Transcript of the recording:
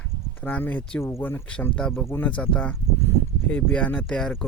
तर आम्ही ह्याची उगवण क्षमता बघूनच आता हे बियाणं तयार करू.